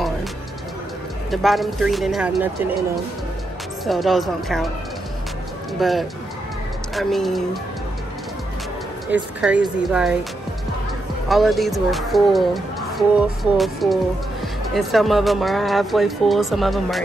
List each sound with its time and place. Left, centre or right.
1.3 s speech: centre
3.8 s speech: centre
5.8 s speech: centre
9.1 s speech: centre
11.2 s speech: centre